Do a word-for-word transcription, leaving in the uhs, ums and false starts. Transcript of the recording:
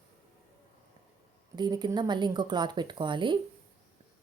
దీని కింద మళ్ళీ ఇంకో క్లాత్ పెట్టుకోవాలి.